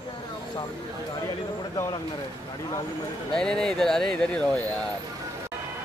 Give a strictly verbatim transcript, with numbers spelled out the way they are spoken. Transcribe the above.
गाडी आली तर पुढे जावं लागणार आहे. गाडी लावली मध्ये. नहीं नहीं नहीं, इधर, अरे इधर ही रहो यार.